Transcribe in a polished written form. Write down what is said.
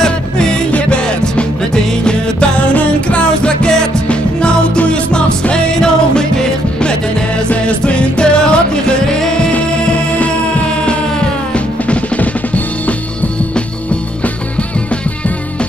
In je bed, met in je tuin een kruisraket. Nou doe je s'nachts geen oog meer dicht, met een SS-20 op je gericht.